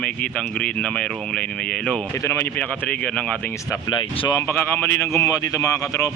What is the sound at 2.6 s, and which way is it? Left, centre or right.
Speech, left.